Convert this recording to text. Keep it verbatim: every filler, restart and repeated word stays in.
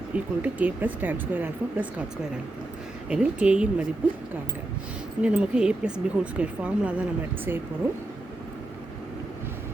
Equal to k plus tan square alpha plus cot square alpha எனில் கேயின் மதிப்பு காண்க. இங்கே நமக்கு a plus b whole square formula தான் நம்ம செய்ய போகிறோம்.